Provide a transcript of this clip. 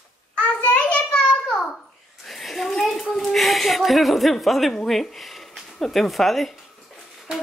Hacerle poco. Pero no te enfades, mujer. No te enfades.